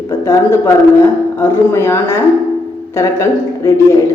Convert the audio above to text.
இப்போ திறந்து பாருங்கள், அருமையான திரக்கல் ரெடி ஆகிடுது.